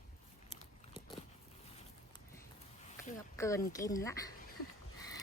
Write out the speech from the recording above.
เกือบเกินกินละ